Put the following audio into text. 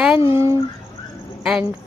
N. N.